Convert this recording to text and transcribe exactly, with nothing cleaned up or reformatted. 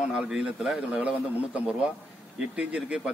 நாலு நீளத்தில். இதோட விலை வந்து முந்நூற்றம்பது ரூபா. எட்டு இன்ச்சு இருக்குது.